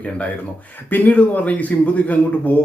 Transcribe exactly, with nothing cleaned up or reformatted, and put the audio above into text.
ഉണ്ടായിരുന്നു. പിന്നീട് എന്ന് പറഞ്ഞാൽ ഈ സിമ്പതിയൊക്കെ അങ്ങോട്ട്.